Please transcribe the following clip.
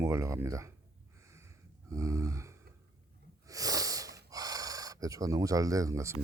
먹으려고 합니다. 배추가 너무 잘 되는 것 같습니다.